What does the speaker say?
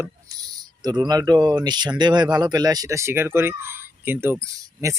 তো রোনাল্ডো নিঃসন্দেহে ভাই ভালো প্লেয়ার, সেটা স্বীকার করি, কিন্তু মেসি।